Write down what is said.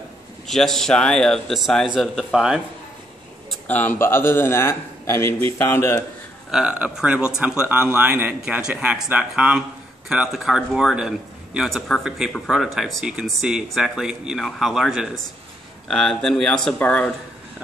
Just shy of the size of the 5. But other than that, I mean, we found a printable template online at gadgethacks.com, cut out the cardboard, and you know, it's a perfect paper prototype, so you can see exactly, you know, how large it is. Then we also borrowed